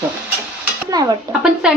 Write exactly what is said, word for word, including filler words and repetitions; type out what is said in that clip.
नाही वाटत. आपण.